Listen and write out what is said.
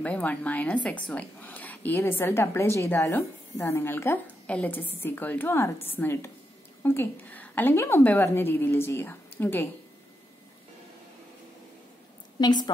By 1 minus xy. ഈ result apply ചെയ്താലും ഇതാ നിങ്ങൾക്ക് LHS is equal to RHS എന്ന് കിട്ടും. ഓക്കെ, അല്ലെങ്കിൽ മുമ്പേ പറഞ്ഞ രീതിയിൽ ചെയ്യുക. Okay, next.